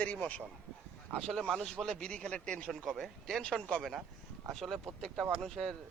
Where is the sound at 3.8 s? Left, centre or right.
Centre.